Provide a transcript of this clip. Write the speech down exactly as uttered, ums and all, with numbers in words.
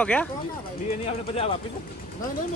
हो गया? लिए नहीं आपने पंजाब वापिस? नहीं नहीं।